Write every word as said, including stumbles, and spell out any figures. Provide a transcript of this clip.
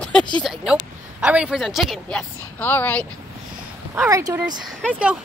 She's like, nope. I'm ready for some chicken. Yes. All right. All right, Tooters. Let's go.